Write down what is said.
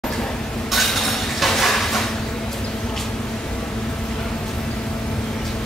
(no speech)